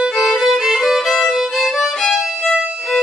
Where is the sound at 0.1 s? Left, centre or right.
Centre.